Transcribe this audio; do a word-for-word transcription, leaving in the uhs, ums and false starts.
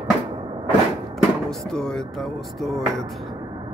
Того стоит, того стоит.